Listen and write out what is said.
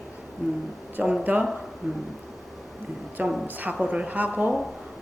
좀 더 좀 사고를 하고.